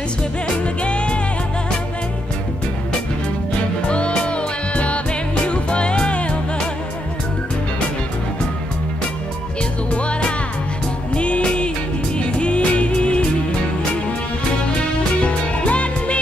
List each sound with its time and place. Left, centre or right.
0.8 s music: left
3.8 s music: left
9.8 s music: left
15.1 s music: left